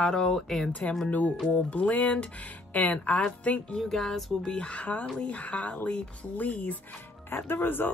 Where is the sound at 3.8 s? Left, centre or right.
Centre.